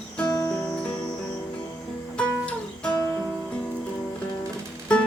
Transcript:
(no speech)